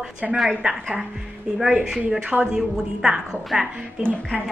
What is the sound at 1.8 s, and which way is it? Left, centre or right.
A woman's voice, centre.